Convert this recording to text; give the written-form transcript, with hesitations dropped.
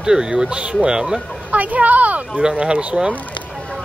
Do you would swim. I can't. You don't know how to swim?